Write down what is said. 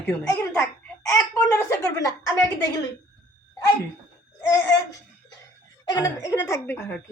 কেউ নেই। এখানে থাক, এক 15 করবে না, আমি আগে দেখলি। এই, এখানে এখানে থাকবি।